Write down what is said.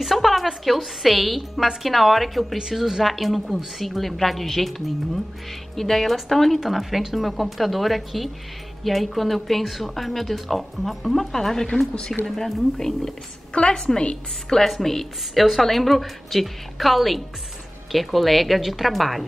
E são palavras que eu sei, mas que na hora que eu preciso usar eu não consigo lembrar de jeito nenhum. E daí elas estão ali, estão na frente do meu computador aqui. E aí quando eu penso, ai meu Deus, ó, uma palavra que eu não consigo lembrar nunca em inglês. Classmates, classmates. Eu só lembro de colleagues, que é colega de trabalho.